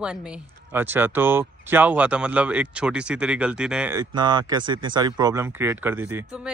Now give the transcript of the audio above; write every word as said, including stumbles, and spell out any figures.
One में। अच्छा, तो क्या हुआ था? मतलब एक छोटी सी तेरी गलती ने इतना कैसे इतनी सारी प्रॉब्लम क्रिएट कर दी थी? तो मैं।